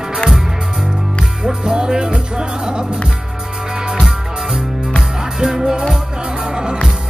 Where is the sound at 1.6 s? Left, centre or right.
Right.